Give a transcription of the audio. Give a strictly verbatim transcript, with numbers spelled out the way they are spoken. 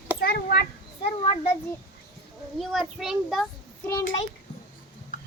Sir, what sir what does your friend the friend like?